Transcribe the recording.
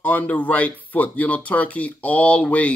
on the right foot. You know, Turkey always